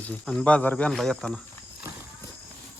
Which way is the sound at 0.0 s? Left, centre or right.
Centre.